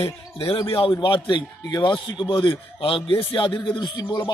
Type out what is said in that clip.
இந்த எரேமியாவின் வார்த்தை இங்கே வாசிக்கும் போது ஏசாயா தீர்க்கதரிசியின் மூலமாக.